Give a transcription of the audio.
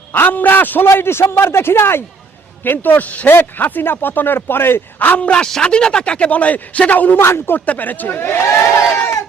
আমরা 16ই ডিসেম্বর দেখি নাই, কিন্তু শেখ হাসিনা পতনের পরে আমরা স্বাধীনতা কাকে বলে সেটা অনুমান করতে পেরেছি।